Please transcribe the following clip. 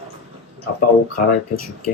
아빠 옷 갈아입혀 줄게.